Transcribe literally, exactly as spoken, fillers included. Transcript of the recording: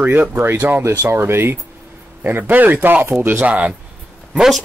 Upgrades on this R V and a very thoughtful design. Most